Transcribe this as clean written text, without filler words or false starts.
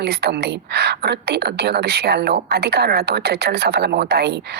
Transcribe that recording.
అనుకూలిస్తుంది. వృత్తి ఉద్యోగ విషయాల్లో అధికారులతో చర్చలు సఫలమవుతాయి.